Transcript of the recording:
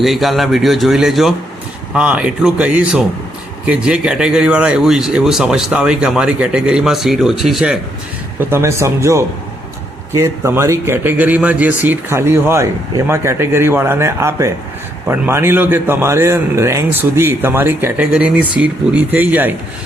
ગઈકાલના video જોઈ લેજો. હા, એટલું કહીશું કે જે કેટેગરીવાળા એવું સમજતા હોય કે અમારી કેટેગરીમાં સીટ ઓછી છે, તો તમે સમજો કે તમારી કેટેગરીમાં જે સીટ ખાલી હોય એમાં કેટેગરીવાળાને આપે. પણ માની લો કે તમારે રેન્ક સુધી તમારી કેટેગરીની સીટ પૂરી થઈ જાય.